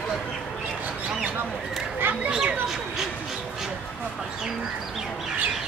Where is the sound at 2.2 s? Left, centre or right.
Centre.